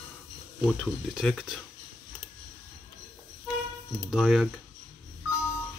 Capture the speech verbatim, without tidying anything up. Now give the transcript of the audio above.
Auto detect diag.